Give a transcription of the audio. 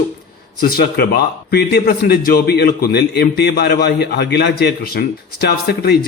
Sister Kripa, PTA president Joby Elukkunnil, MTA ഭാരവാഹി അഖില Jayakrishnan, staff secretary.